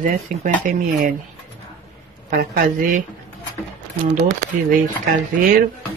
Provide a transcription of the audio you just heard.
250 ml para fazer um doce de leite caseiro.